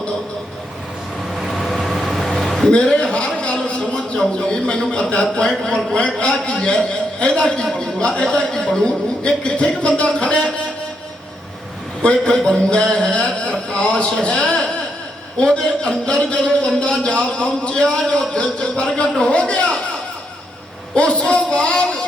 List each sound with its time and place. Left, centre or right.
1.3 s vehicle: centre
2.6 s a sound: centre
4.3 s speech: centre
12.0 s speech: left
20.9 s speech: left